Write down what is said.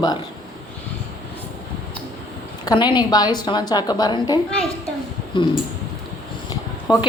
Bar. Kannayya, నీకు బాగా ఇష్టమా చాకోబార్ అంటే? ఇష్టం. ఓకే.